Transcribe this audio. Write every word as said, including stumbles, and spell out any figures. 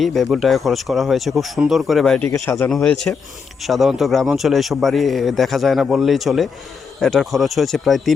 ব্যয়বহুল টাকা খরচ করা হয়েছে। খুব সুন্দর করে বাড়িটিকে সাজানো হয়েছে। সাধারণত গ্রাম অঞ্চলে এইসব বাড়ি দেখা যায় না বললেই চলে। এটার খরচ হয়েছে প্রায় তিন।